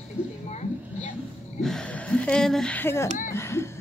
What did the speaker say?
And I got